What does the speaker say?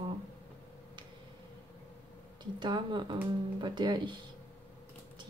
Die Dame, bei der ich